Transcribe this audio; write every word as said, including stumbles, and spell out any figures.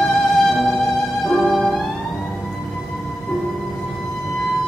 (no speech)